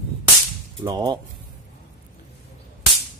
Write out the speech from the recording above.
Lỗ.